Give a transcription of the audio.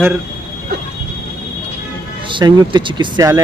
संयुक्त चिकित्सालय।